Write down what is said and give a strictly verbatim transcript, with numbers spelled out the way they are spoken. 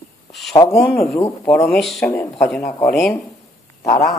সগুণ রূপ পরমেশ্বরের ভজনা করেন, তারা।